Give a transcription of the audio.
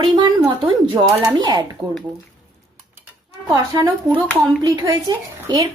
পরিমাণ মতন জল আমি অ্যাড করব। কষানো পুরো কমপ্লিট হয়েছে। এর।